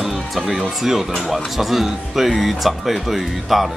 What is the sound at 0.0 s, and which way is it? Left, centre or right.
Speech, centre.